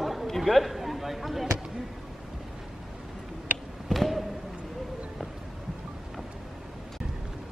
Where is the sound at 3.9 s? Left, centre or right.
Centre.